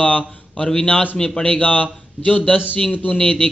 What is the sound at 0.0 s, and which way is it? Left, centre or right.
Speech, left.